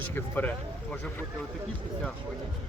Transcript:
Вперед. Може бути отакі підтягування.